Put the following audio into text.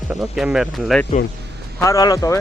ચલો, કેમેરા લાઇટું સારું. હાલો તો હવે.